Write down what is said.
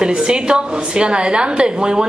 Felicito, sigan adelante, es muy bueno.